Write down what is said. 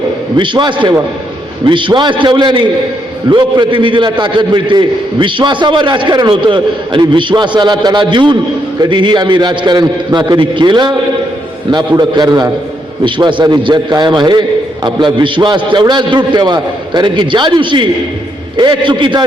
विश्वास ठेवा. विश्वास ठेवल्याने लोकप्रतिनिधीला ताकद मिळते. विश्वासावर राजकारण होतं आणि विश्वासाला तडा देऊन कधीही आम्ही राजकारण ना कधी केलं ना पुढं करणार. विश्वासाने जग कायम आहे. आपला विश्वास तेवढाच दृढ ठेवा, कारण की ज्या दिवशी एक चुकीचा